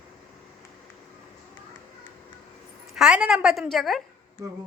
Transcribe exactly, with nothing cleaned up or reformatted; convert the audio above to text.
हाय ना नंबर तुमच्याकडे? बघू.